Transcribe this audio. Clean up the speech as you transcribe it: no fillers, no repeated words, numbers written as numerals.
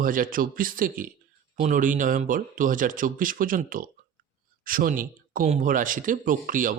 2024 থেকে 15ই নভেম্বর 2024 পর্যন্ত শনি কুম্ভ রাশিতে বক্রী।